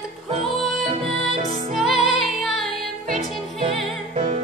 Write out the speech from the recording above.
The poor man say, I am rich in him.